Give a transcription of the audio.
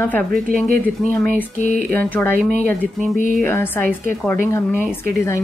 Fabric लेंगे जितनी हमें इसकी चौड़ाई में या जितनी भी साइज़ के अकॉर्डिंग हमने इसके डिज़ाइन।